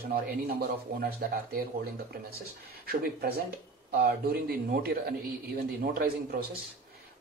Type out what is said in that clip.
or any number of owners that are there holding the premises should be present during the even the notarizing process.